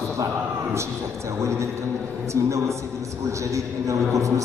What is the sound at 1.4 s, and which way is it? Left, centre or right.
Speech, right.